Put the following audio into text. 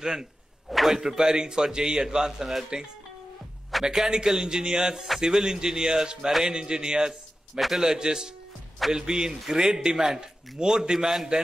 While preparing for JEE Advanced and other things. Mechanical engineers, civil engineers, marine engineers, metallurgists will be in great demand, more demand than